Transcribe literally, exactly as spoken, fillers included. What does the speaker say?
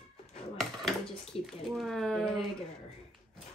They just keep getting Whoa. Bigger.